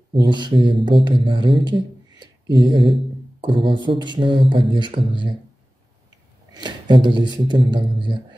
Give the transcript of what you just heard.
Лучшие боты на рынке и круглосуточная поддержка, друзья. Это действительно так, друзья.